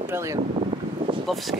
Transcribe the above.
Brilliant. Love.